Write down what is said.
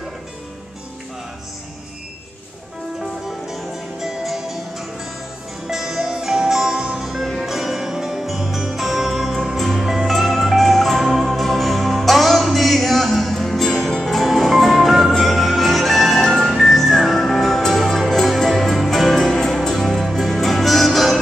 On the island.